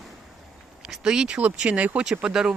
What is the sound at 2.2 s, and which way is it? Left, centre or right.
Speech, centre.